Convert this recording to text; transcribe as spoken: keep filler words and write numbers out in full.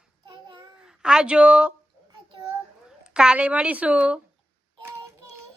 આવજો, કાલે મળીશું.